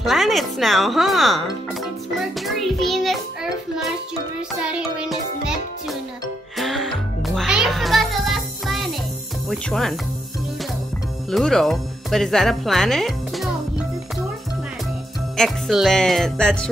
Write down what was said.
Planets now, huh? It's Mercury, Venus, Earth, Mars, Jupiter, Saturn, Uranus, Neptune. Wow. And you forgot the last planet. Which one? Pluto. Pluto? But is that a planet? No, he's a dwarf planet. Excellent. That's